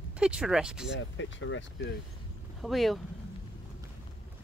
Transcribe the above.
Picturesque. Yeah, picturesque view. View.